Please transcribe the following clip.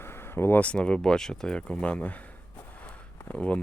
Власне, ви бачите, як у мене.